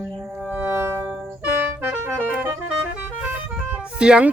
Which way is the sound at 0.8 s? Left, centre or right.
Right.